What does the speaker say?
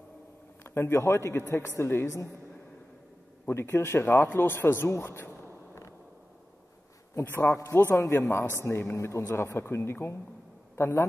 Wenn wir heutige Texte lesen, wo die Kirche ratlos versucht und fragt, wo sollen wir Maß nehmen mit unserer Verkündigung, dann landen